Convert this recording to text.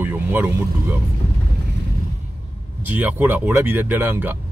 Oyo omuwala omuddugavu gye yakola, olabira ddala nga.